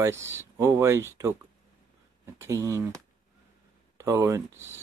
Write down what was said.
Always took a keen tolerance.